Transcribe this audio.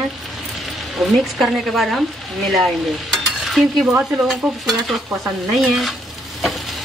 और मिक्स करने के बाद हम मिलाएंगे, क्योंकि बहुत से लोगों को सोया सॉस पसंद नहीं है।